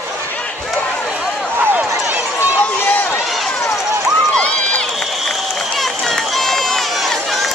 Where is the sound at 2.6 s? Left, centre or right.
Left.